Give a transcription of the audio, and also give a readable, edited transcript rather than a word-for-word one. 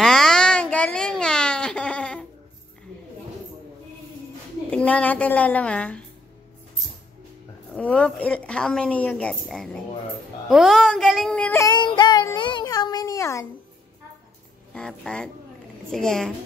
Ah, ang galing ah. Tingnan natin, Lolo ma. Oop, how many you get, darling? Oh, ang galing ni Rain, darling. How many yan? Apat. Sige.